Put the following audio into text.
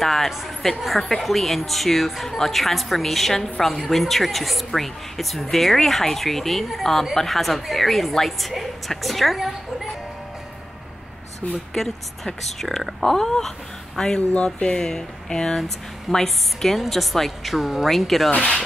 That fit perfectly into a transformation from winter to spring. It's very hydrating, but has a very light texture. So look at its texture. Oh, I love it. And my skin just like drank it up.